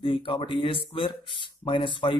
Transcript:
కాబట్టి a square minus 5.